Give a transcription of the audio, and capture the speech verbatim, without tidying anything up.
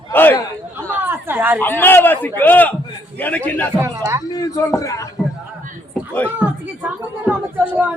ஓய், அமாவாசை. அம்மாவாசைக்கு எனக்கு என்ன சம்பந்தம்? நீ சொல்ற. அமாவாசைக்கு சம்மந்தம் இல்லாம சொல்லுவான்.